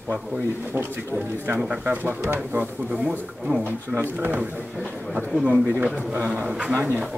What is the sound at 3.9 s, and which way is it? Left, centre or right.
Speech, right.